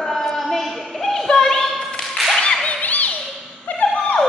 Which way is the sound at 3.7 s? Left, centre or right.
Left.